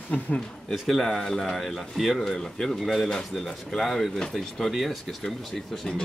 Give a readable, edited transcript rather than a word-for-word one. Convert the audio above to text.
Es que el acierto, una de las claves de esta historia es que este hombre se hizo.